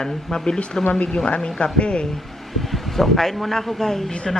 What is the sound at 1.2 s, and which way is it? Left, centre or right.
Speech, left.